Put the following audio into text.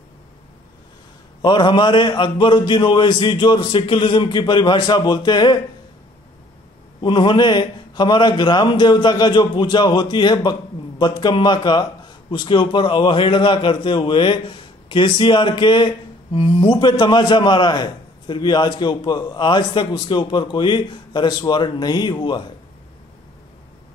और हमारे अकबरुद्दीन ओवैसी जो सेक्युलरिज्म की परिभाषा बोलते हैं, उन्होंने हमारा ग्राम देवता का जो पूजा होती है बतकम्मा का, उसके ऊपर अवहेलना करते हुए केसीआर के मुंह पे तमाचा मारा है। फिर भी आज तक उसके ऊपर कोई अरेस्ट वारंट नहीं हुआ है।